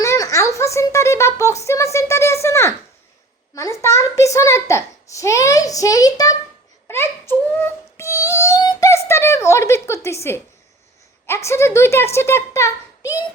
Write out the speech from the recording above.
Alpha সেন্টারি বা Proxima সেন্টারি আছে না, মানে তার পিছনে একটা, সেইটা প্রায় তিনটা স্টারে অরবিট করতেছে, একসাথে দুইটা, একসাথে একটা, তিনটা।